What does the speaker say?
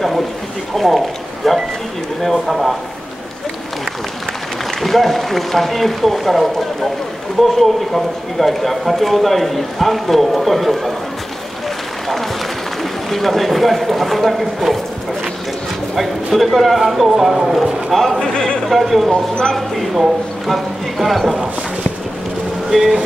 持吉顧問薬師寺宗男様、東区香椎ふ頭からお越しの久保商事株式会社課長代理安藤元弘様。すみません、東区箱崎ふ頭ですね。はい、それからあとアートスタジオのスナッピーの勝木かな様。